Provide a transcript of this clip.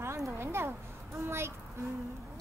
On the window. I'm like,